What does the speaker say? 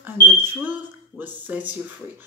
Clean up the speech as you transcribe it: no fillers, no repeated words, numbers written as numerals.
And the truth will set you free.